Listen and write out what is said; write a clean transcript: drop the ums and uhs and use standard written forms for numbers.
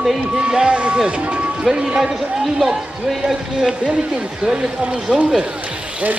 9-jarigen. Twee rijders uit Nuland, twee uit Berlicum, twee uit Ammerzoden. En